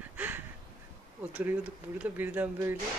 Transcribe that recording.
Oturuyorduk burada birden böyle.